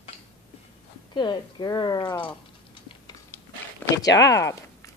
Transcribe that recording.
Good girl. Good job.